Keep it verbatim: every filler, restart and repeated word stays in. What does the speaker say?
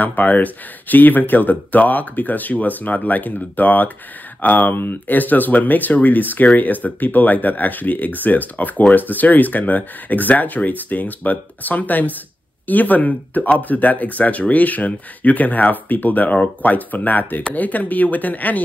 Vampires. She even killed a dog because she was not liking the dog. Um, it's just what makes her really scary is that people like that actually exist. Of course, the series kind of exaggerates things, but sometimes even to, up to that exaggeration, you can have people that are quite fanatic. And it can be within any